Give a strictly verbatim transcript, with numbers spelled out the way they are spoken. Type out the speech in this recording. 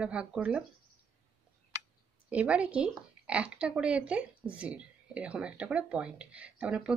ভাগ করলাম। এবারে কি একটা করে এতে জির, এরকম একটা করে পয়েন্ট, তার মানে।